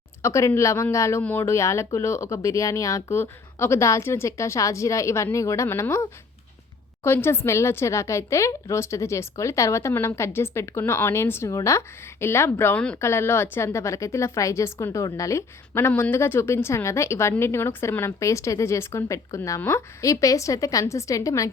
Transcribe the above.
ఒక 2 లవంగాలు, 3 యాలకులు, ఒక బిర్యానీ ఆకు, ఒక దాల్చిన చెక్క, షాజీరా ఇవన్నీ కూడా మనము కొంచెం స్మెల్ వచ్చేదాకా అయితే రోస్ట్ అయితే చేసుకోవాలి. తర్వాత మనం కట్ చేసి పెట్టుకున్న ఆనియన్స్ని కూడా ఇలా బ్రౌన్ కలర్లో వచ్చేంత వరకు అయితే ఇలా ఫ్రై చేసుకుంటూ ఉండాలి. మనం ముందుగా చూపించాం కదా, ఇవన్నిటిని కూడా ఒకసారి మనం పేస్ట్ అయితే చేసుకొని పెట్టుకుందాము. ఈ పేస్ట్ అయితే కన్సిస్టెంట్ మనకి.